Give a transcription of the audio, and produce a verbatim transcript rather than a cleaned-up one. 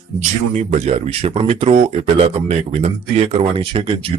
જીરુની બજાર વિશે. પણ મિત્રો, એ પહેલા તમને એક વિનંતી એ કરવાની છે કે જીરું